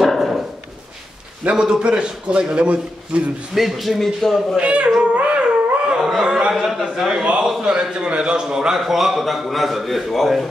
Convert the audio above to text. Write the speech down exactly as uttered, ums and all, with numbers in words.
Nemoj da upereš, kolega, nemoj. Biči mi to, bre. Dobro, vraćate se vi u auto, recimo da je došlo, vrati polako tako unazad, idete u auto.